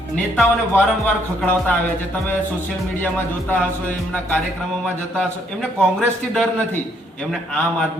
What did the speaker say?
નેતાઓને વારંવાર ખખડાવતા આવ્યા છે. તમે સોશિયલ મીડિયામાં જોતા હશો, એમના કાર્યક્રમોમાં જતા હશો. એમને કોંગ્રેસથી ડર નથી, એમને આમ આદમી.